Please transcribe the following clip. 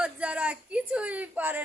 যারা কিছুই পারে।